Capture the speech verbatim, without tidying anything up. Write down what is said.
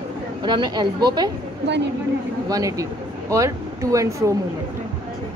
और हमने एल्बो पे one eighty. One eighty और to and fro movement.